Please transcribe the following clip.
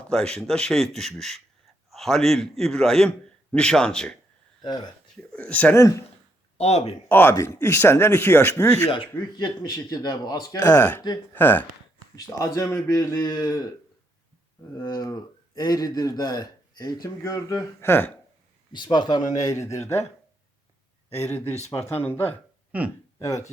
Atlayışında şehit düşmüş. Halil İbrahim Nişancı. Evet. Senin Abim. abin. İlk senden 2 yaş büyük. 2 yaş büyük. 72'de bu askere gitti. He. İşte Acemi Birliği Eğridir'de eğitim gördü. He. Isparta'nın Eğridir'de. Eğridir Isparta'nın da. Evet.